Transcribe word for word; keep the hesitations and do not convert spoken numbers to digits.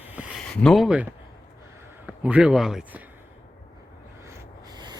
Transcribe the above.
Нове вже валиться.